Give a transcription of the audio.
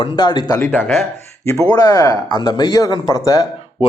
கொண்டாடி தள்ளிட்டாங்க. இப்போ கூட அந்த மெய்யழகன் படத்தை ஒரு